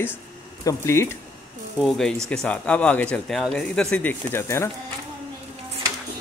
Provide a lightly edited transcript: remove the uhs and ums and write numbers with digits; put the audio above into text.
Complete हो गई इसके साथ। अब आगे चलते हैं, आगे इधर से ही देखते जाते हैं ना।